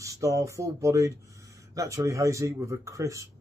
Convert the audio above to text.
Style, full-bodied, naturally hazy with a crisp